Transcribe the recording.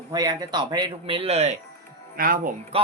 พยายามจะตอบให้ได้ทุกเม้นต์เลย นะครับผมก็